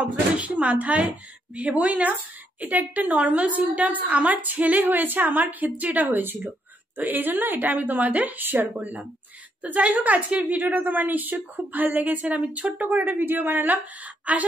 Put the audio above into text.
অতটা বেশি মাথায় ভেবোই না, এটা একটা নর্মাল সিমটমস। আমার ছেলে হয়েছে, আমার ক্ষেত্রে এটা হয়েছিল, তো এই জন্য এটা আমি তোমাদের শেয়ার করলাম। তো যাই হোক, আজকের ভিডিওটা তোমার নিশ্চয়ই খুব ভালো লেগেছে। আমি ছোট্ট করে একটা ভিডিও বানালাম। আশা